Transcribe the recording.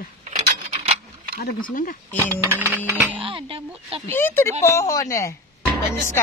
Ada bunsuleng kah? Ini. Ada, Bu, tapi itu di pohon eh. Banyak sekali.